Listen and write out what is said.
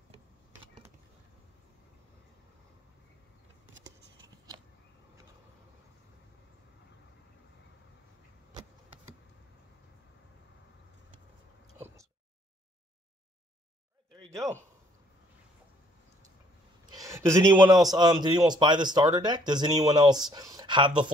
There you go. Does anyone else, did anyone else buy the starter deck? Does anyone else have the full